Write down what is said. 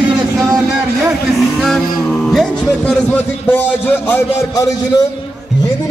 Güreşseverler, Yerkesik'ten genç ve karizmatik boğacı Ayberk Arıcı'nın yeni